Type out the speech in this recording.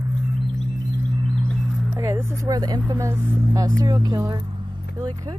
Okay, this is where the infamous serial killer Billy Cook.